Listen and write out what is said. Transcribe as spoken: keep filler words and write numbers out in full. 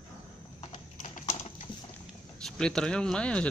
Splitternya lumayan sih.